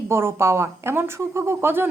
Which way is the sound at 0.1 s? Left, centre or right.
Right.